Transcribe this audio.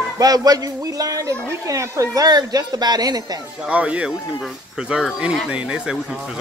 But what we learned is we can preserve just about anything. Oh yeah, we can preserve anything. They say we can preserve.